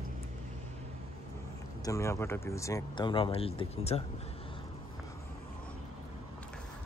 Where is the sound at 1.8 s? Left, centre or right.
Centre.